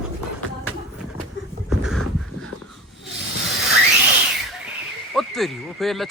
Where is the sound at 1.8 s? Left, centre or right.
Centre.